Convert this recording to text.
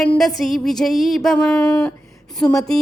Shri విజయీ భవ. సుమతి.